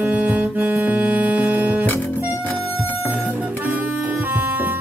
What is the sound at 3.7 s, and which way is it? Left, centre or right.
Music, right.